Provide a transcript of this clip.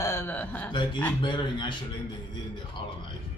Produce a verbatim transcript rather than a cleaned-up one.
Like it is better in Actual than it did in the Hololive.